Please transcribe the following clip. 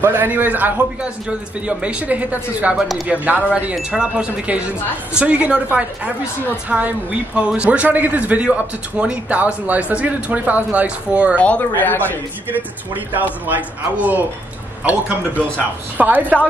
But anyways, I hope you guys enjoyed this video. Make sure to hit that subscribe button if you have not already and turn on post notifications so you get notified every single time we post. We're trying to get this video up to 20,000 likes. Let's get to 20,000 likes for all the reactions. Everybody, if you get it to 20,000 likes, I will come to Bill's house. 5,000